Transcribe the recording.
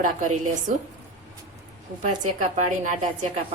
કરી લેશું. ઊભા ચેકા પાડીને આડા ચેકા.